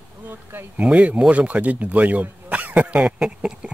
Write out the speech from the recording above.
Мы можем ходить вдвоем.